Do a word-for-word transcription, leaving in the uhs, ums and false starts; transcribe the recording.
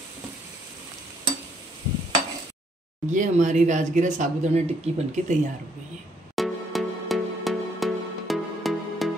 ये हमारी राजगिरा साबूदाना टिक्की बनके तैयार हो गई है।